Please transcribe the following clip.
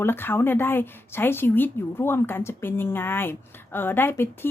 และเขาเนี่ยได้ใช้ชีวิตอยู่ร่วมกันจะเป็นยังไงได้ไปเที่